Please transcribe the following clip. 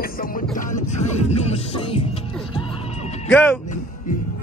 Go.